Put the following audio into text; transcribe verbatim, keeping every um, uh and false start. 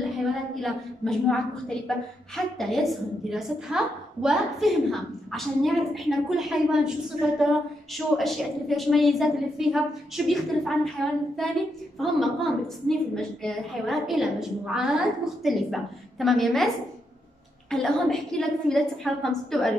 الحيوانات إلى مجموعات مختلفة؟ حتى يسهل دراستها وفهمها، عشان نعرف إحنا كل حيوان شو صفته، شو أشياء اللي فيها، شو المميزات اللي فيها، شو بيختلف عن الحيوان الثاني. فهم قاموا بتصنيف المج... الحيوانات إلى مجموعات مختلفة. تمام يا مس؟ هلا هون بحكي لك في بداية الصفحة رقم ستة وأربعين.